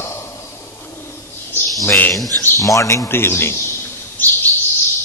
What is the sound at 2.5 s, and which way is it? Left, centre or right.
A man's voice, left.